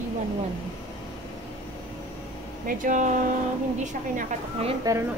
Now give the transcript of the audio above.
11. Medyo hindi siya kinakatok ngayon, pero nung